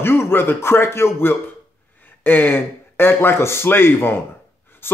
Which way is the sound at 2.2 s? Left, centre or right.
Left.